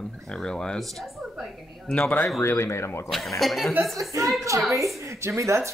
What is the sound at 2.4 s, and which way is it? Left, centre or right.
Speech, left.